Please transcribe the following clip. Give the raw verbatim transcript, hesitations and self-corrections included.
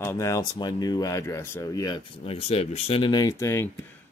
I'll announce my new address. So yeah, like I said, if you're sending anything,